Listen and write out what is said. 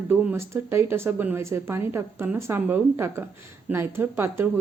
डो मस्त टाईट असा बनवायचा आहे. पाणी टाकताना सांभाळून टाका, नाहीतर पातळ होईल.